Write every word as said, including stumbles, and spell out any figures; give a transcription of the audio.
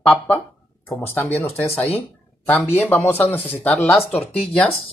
papa, como están viendo ustedes ahí. También vamos a necesitar las tortillas.